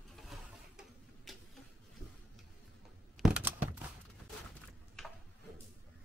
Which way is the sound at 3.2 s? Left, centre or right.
Centre.